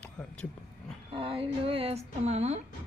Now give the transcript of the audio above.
చెప్పు. ఆయిల్ వేస్తున్నాను.